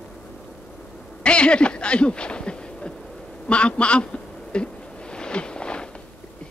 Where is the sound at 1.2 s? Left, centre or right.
Left.